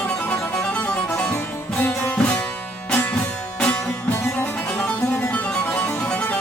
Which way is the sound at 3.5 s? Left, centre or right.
Left.